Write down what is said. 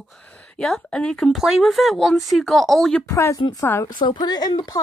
Yep, and you can play with it once you've got all your presents out. So put it in the